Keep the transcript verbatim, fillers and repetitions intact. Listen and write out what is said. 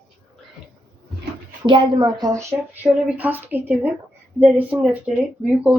Geldim arkadaşlar. Şöyle bir kask getirdim. Bir de resim defteri. Büyük.